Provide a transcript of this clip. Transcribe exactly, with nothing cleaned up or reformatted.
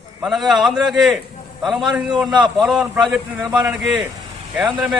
మనగా ఆంధ్రాకి తలమానికంగా ఉన్న పోలవరం ప్రాజెక్టు నిర్మాణానికి కేంద్రమే.